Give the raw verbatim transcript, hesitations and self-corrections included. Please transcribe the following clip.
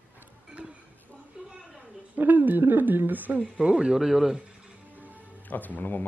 你都连不上哦，有了有了。啊，怎么那么慢？